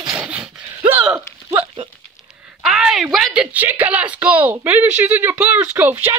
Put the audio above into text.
Hey, where did Chica go? Maybe she's in your Pirates Cove. Shut